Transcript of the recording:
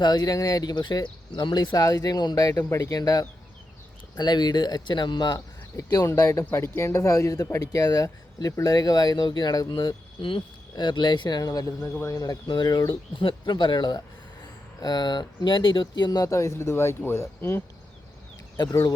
സാഹചര്യം അങ്ങനെയായിരിക്കും. പക്ഷേ നമ്മൾ ഈ സാഹചര്യങ്ങൾ ഉണ്ടായിട്ടും പഠിക്കേണ്ട, നല്ല വീട്, അച്ഛനമ്മ ഒക്കെ ഉണ്ടായിട്ടും പഠിക്കേണ്ട സാഹചര്യത്തിൽ പഠിക്കാതെ വലിയ പിള്ളേരെയൊക്കെ വായി നോക്കി നടന്ന് റിലേഷനാണ് വലുതെന്നൊക്കെ പറഞ്ഞ് നടക്കുന്നവരോട് മാത്രം പറയാനുള്ളതാണ്. ഞാൻ എന്റെ 21-ാമത്തെ വയസ്സിൽ ദുബായിക്ക് പോയതാണ്, അബ്രോഡ്.